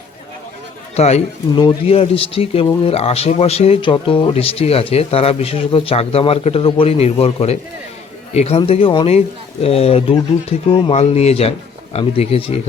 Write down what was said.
তাই নদিয়া ডিস্ট্রিক্ট এবং এর আশেপাশে যত ডিস্ট্রিক্ট আছে তারা বিশেষত চাকদা মার্কেটের ওপরই নির্ভর করে। এখান থেকে অনেক দূর দূর থেকেও মাল নিয়ে যায়, আমি দেখেছি।